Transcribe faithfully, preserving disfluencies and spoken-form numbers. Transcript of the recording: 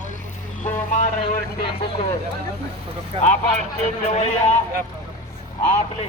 Soma driver टेंभुकर, आपण stage जवळ या. आपले.